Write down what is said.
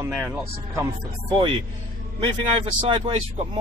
On there and lots of comfort for you. Moving over sideways, you've got more.